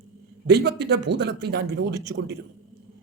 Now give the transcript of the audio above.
ദൈവത്തിന്റെ ഭൂതലത്തിൽ ഞാൻ വിനോദിച്ചു കൊണ്ടിരുന്നു.